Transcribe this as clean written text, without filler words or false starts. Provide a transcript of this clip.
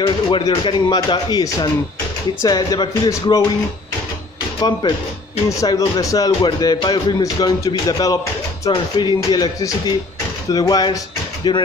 Where the organic matter is, and it's the bacteria is growing, pumped inside of the cell where the biofilm is going to be developed, transferring the electricity to the wires,